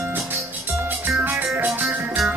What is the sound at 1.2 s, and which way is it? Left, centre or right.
Music, right.